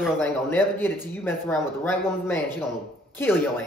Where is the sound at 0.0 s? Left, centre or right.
Centre.